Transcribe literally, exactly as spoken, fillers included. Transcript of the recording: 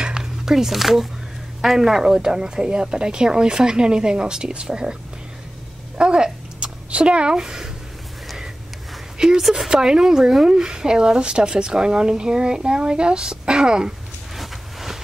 Pretty simple. I'm not really done with it yet, but I can't really find anything else to use for her. Okay, so now, here's the final room. A lot of stuff is going on in here right now, I guess. Um,